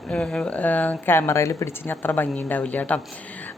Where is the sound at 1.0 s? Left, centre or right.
Left.